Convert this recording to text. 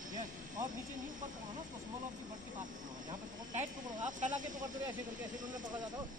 Yes, और नीचे नहीं, ऊपर पकड़ो ना उसको, small of the bird के पास पकड़ो, यहाँ पे पकड़ो, टाइट पकड़ो। आप फैला के पकड़ते रहे ऐसे करके, ऐसे करके पकड़ा जाता हो।